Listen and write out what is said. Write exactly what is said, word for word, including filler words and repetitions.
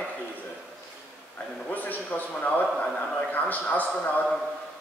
Krise. Einen russischen Kosmonauten, einen amerikanischen Astronauten.